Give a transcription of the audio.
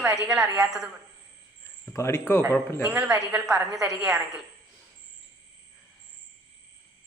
വരികൾ അറിയാത്തത് കൊണ്ട്. പാടിക്കോ, കുഴപ്പമില്ല. നിങ്ങൾ വരികൾ പറഞ്ഞു തരികയാണെങ്കിൽ.